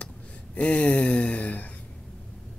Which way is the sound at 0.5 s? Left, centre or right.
Left.